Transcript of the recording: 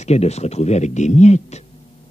De se retrouver avec des miettes.